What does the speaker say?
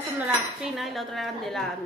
Pasando la fina y la otra de la.